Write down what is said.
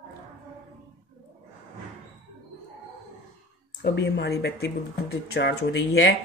अभी हमारी बैटरी बिल्कुल चार्ज हो रही है।